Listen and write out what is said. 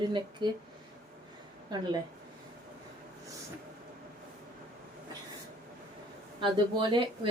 Neck ആണല്ലേ. അതുപോലെ.